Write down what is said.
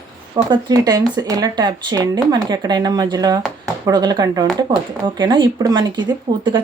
ఒక 3 టైమ్స్ ఇలా ట్యాప్ చేయండి. మనకి ఎక్కడైనా మధ్యలో బుడగలు కంట ఉంటే పోతాయి. ఓకేనా? ఇప్పుడు మనకి ఇది పూర్తిగా.